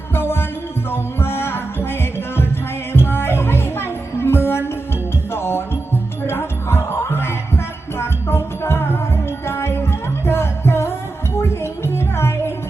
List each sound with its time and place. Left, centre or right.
0.1 s music: left